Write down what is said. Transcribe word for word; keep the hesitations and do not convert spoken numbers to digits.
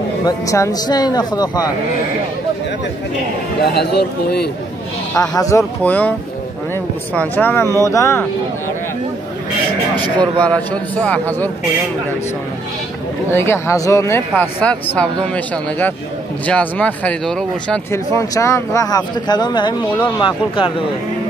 Чандишна اینا خدا خواه؟ ده هزار پایین. هزار پایان. یعنی گوسفندچه همه ماده؟ قشقور برچه دوستا هزار پایان می‌دن سانه. دیگه هزار نه پستر سودا می‌شن. اگر جزمه خریدارا باشن. تلفن چند و هفته کدام همین مولار معقول کرده بود.